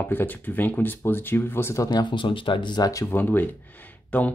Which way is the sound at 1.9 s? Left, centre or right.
Left.